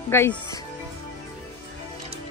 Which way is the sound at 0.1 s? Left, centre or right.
Centre.